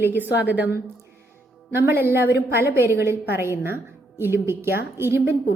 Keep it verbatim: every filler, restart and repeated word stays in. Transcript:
സ്വാഗതം. നമ്മളെല്ലാവരും പല പേരുകളിൽ പറയുന്ന ഇലുമ്പിക്ക, ഇരുമ്പൻ.